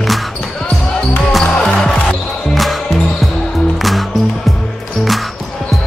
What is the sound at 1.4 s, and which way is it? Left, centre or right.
Music, centre.